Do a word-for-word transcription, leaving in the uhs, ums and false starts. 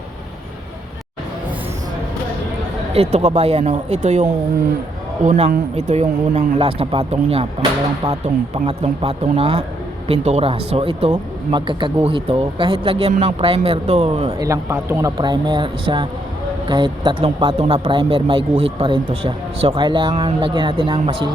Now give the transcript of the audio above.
Ito kabayan, no, ito yung unang ito yung unang last na patong niya, pangalawang patong, pangatlong patong na pintura. So ito magkakaguhit to. Kahit lagyan mo ng primer to, ilang patong na primer, isa, kahit tatlong patong na primer, may guhit pa rin to siya. So kailangan lagyan natin ng masil.